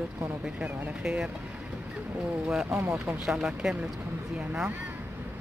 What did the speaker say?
تكونوا بخير وعلى خير، واموركم ان شاء الله كاملة تكون مزيانه.